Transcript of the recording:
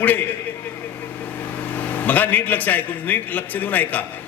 पुढे बघा, नीट लक्ष ऐकून, नीट लक्ष देऊन ऐका.